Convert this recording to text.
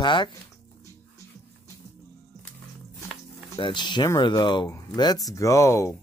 Pack. That shimmer though. Let's go.